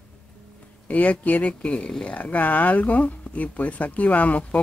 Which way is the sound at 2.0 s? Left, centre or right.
Left.